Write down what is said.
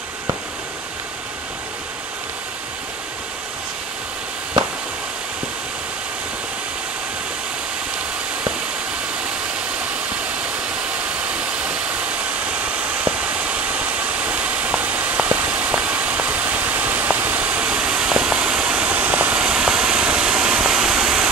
(no speech)